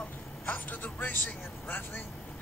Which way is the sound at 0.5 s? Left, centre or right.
Left.